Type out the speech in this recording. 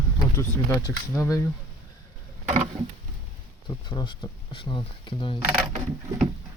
Отут свій датчик сюди вивів. Тут просто шланг кидається.